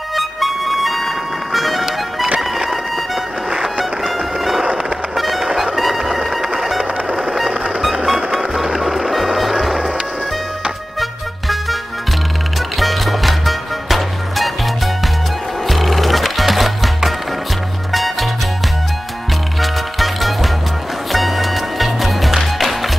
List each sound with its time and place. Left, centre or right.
0.1 s music: centre
5.5 s music: centre
5.8 s music: centre
6.8 s music: right
7.9 s music: centre
11.0 s music: centre
15.6 s music: centre
19.6 s music: centre